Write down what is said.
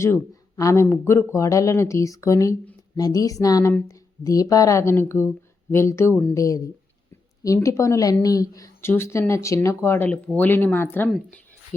ఆమె ముగ్గురు కోడళ్లను తీసుకొని నదీ స్నానం, దీపారాధనకు వెళ్తూ ఉండేది. ఇంటి పనులన్నీ చూస్తున్న చిన్న కోడలు పోలిని మాత్రం.